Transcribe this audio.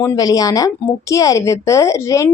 வெளியான முக்கிய அறிவிப்பு.